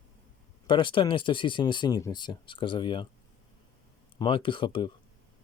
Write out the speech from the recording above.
Перестань нести всі ці нісенітниці, сказав я. Майк підхопив.